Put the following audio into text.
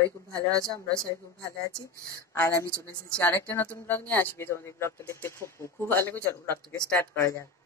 খুব ভালো আছো, আমরা সবাই খুব ভালো আছি। আর আমি চলে এসেছি আরেকটা নতুন ব্লগ নিয়ে। আসবে তোমাদের ব্লগটা দেখতে খুব খুব খুব ভালো লাগবে। চলো ব্লগটাকে স্টার্ট করা যাক।